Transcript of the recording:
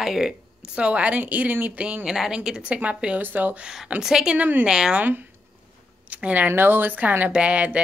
Tired. So I didn't eat anything and I didn't get to take my pills. So I'm taking them now. And I know it's kind of bad that